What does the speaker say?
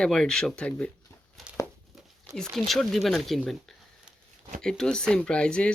Favourite সব থাকবে। Screenshot দিবেন আর কিনবেন। এটাও সেম প্রাইজে।